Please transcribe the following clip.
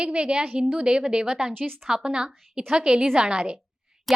वेगवेगळ्या हिंदू देवदेवतांची स्थापना इथं केली जाणार आहे.